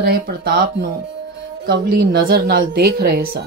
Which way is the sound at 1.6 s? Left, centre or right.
Right.